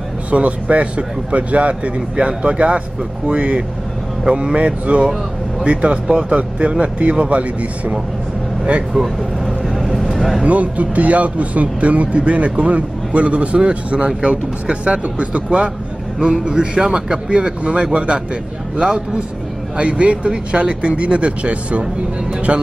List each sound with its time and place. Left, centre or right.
0.3 s speech: right
9.0 s speech: right
10.1 s a sound: centre
10.4 s speech: right